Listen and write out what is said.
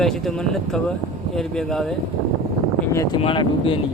છે તો મને નથી ખબર. એરબેગ આવે અહીંયાથી માણસ ડૂબે નહીં.